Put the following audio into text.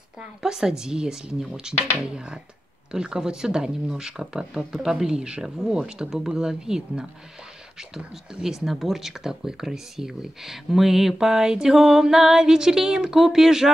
Посади, если не очень стоят. Только вот сюда немножко поближе. Вот, чтобы было видно, что весь наборчик такой красивый. Мы пойдем на вечеринку пижаму.